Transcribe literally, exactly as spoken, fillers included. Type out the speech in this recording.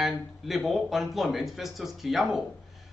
And Labour Unemployment Festus Keyamo.